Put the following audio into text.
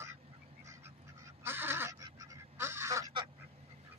(no speech)